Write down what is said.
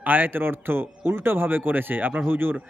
আয়াতের অর্থ উল্টোভাবে করেছে। আপনার হুজুর।